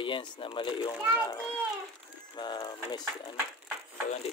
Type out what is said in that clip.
Na mali yung miss ano. Kumbaga hindi.